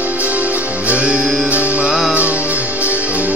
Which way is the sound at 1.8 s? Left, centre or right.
Centre.